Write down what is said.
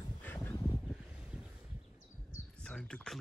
It's time to clean.